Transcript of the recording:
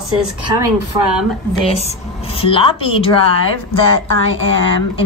This is coming from this floppy drive that I am